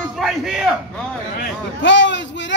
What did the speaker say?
Is right here. The power is with